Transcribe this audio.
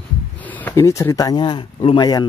Ini ceritanya lumayan.